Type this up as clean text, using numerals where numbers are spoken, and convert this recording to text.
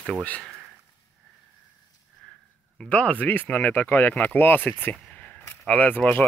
Ось. Да, звісно, не така, як на класиці, але зважаючи.